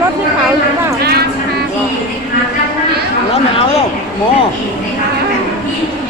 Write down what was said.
รถที่เขาอยู่เปล่า แล้วไม่เอาแล้วหมอ นะคะตั้งแต่วันที่